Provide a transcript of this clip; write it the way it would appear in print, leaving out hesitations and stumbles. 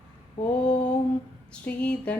Om Sri.